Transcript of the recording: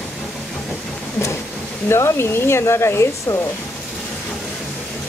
No, mi niña, no haga eso.